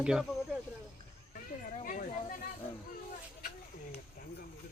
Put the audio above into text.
ஓகேவா?